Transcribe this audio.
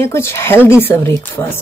कुछ हेल्दी सा ब्रेकफास्ट।